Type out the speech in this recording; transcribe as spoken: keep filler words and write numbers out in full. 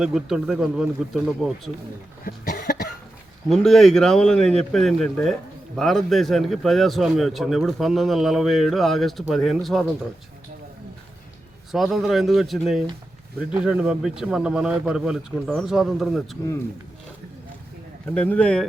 గుర్తుంటుంది, కొంతమంది గుర్తుండకపోవచ్చు. ముందుగా ఈ గ్రామంలో నేను చెప్పేది ఏంటంటే, భారతదేశానికి ప్రజాస్వామ్యం వచ్చింది ఇప్పుడు పంతొమ్మిది వందల నలభై ఏడు ఆగస్టు పదిహేను స్వాతంత్రం వచ్చింది. స్వాతంత్రం ఎందుకు వచ్చింది? బ్రిటిష్ వాడిని పంపించి మన మనమే పరిపాలించుకుంటామని స్వాతంత్రం తెచ్చుకున్నాం. అంటే ఎందుకంటే.